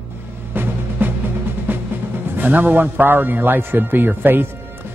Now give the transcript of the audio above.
The number one priority in your life should be your faith.